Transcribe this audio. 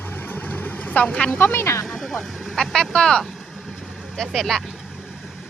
สองคันก็ไม่นานนะทุกคน แป๊บๆก็ จะเสร็จละ